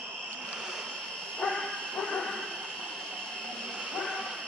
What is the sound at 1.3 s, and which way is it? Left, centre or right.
Bow-wow, left.